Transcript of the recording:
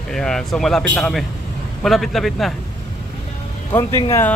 Ayan, so malapit na kami. Malapit-lapit na. Konting